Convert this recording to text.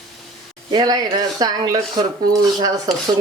याला आहे ना चांगलं खरपूस असं.